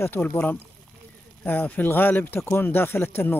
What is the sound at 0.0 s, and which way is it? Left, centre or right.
Speech, left.